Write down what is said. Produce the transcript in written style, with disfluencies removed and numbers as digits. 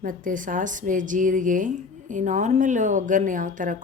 ಮತ್ತು ಸಾಸಿವೆ, ಜೀರಿಗೆ, ಈ ನಾರ್ಮಲ್ ಒಗ್ಗರಣೆ ಯಾವ ಥರ.